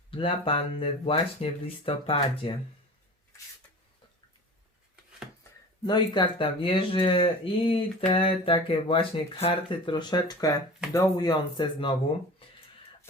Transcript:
Dla panny właśnie w listopadzie. No i karta wieży i te takie właśnie karty troszeczkę dołujące znowu.